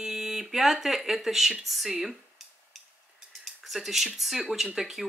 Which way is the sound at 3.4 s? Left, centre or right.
Centre.